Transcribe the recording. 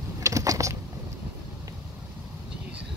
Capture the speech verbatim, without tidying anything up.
Jeez.